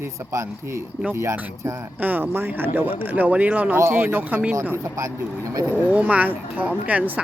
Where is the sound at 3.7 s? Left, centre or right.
Right.